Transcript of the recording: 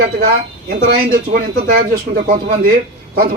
ఇంత రాయిని తెచ్చుకొని ఇంత తయారు చేసుకుంటే కొంతమంది.